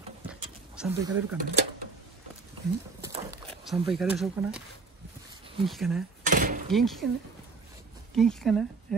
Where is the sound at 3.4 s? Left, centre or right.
Centre.